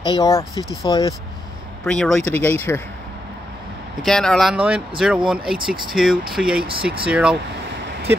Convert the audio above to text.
AR55, bring you right to the gate here. Again, our landline 01862 3860. Tip.